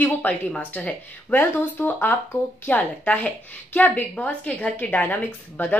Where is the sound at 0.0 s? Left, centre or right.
Left.